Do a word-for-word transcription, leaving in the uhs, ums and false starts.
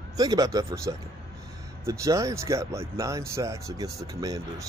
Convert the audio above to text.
Think about that for a second. The Giants got like nine sacks against the Commanders.